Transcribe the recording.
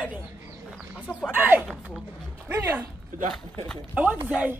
Asɔfo adamfo. Me nua, ɛwɔ te sɛ.